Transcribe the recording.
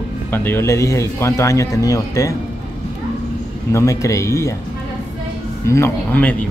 Cuando yo le dije cuántos años tenía usted, no me creía. No, me dijo.